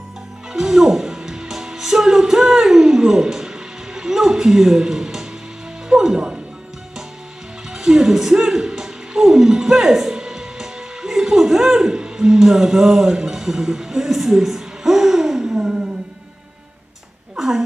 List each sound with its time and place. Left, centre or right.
0.5 s speech: centre
3.9 s a sound: centre
5.9 s music: centre
7.7 s music: centre
15.5 s music: centre
17.4 s a sound: centre